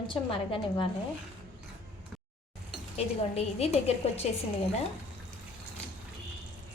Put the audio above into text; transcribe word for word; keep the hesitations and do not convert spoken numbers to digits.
కొంచెం మరగనివ్వాలి. ఇదిగోండి, ఇది దగ్గరకు వచ్చేసింది కదా.